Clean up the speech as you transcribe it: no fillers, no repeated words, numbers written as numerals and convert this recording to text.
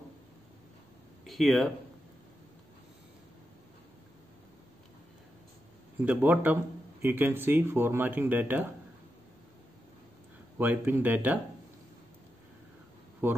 Here in the bottom you can see formatting data, wiping data,